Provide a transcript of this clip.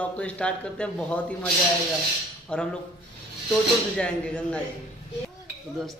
को स्टार्ट करते हैं, बहुत ही मज़ा आएगा। और हम लोग टोटो से जाएंगे गंगा जी। तो दोस्तों।